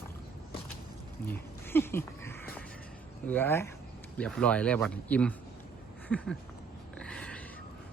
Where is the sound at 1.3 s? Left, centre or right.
Centre.